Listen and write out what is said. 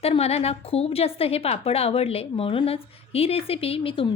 तर मला ना खूप जास्त हे पापड आवडले, म्हणूनच ही रेसिपी मी.